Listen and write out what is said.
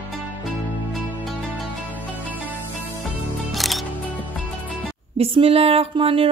बिस्मिल्लाहिर्रहमानिर्रहीम।